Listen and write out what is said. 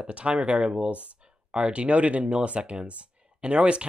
The timer variables are denoted in milliseconds, and they're always